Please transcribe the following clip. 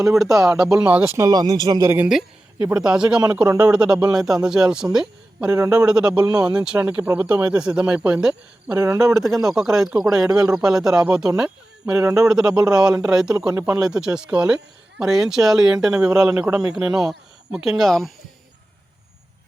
తొలి విడత డబ్బులను ఆగస్టు నెలలో అందించడం జరిగింది. ఇప్పుడు తాజాగా మనకు రెండో విడత డబ్బులను అయితే అందజేయాల్సి ఉంది. మరి రెండో విడత డబ్బులను అందించడానికి ప్రభుత్వం అయితే సిద్ధమైపోయింది. మరి రెండో విడత కింద ఒక్కొక్క రైతుకు కూడా 7,000 రూపాయలు అయితే రాబోతున్నాయి. మరి రెండో విడత డబ్బులు రావాలంటే రైతులు కొన్ని పనులు అయితే చేసుకోవాలి. మరి ఏం చేయాలి ఏంటి అనే వివరాలన్నీ కూడా మీకు నేను ముఖ్యంగా.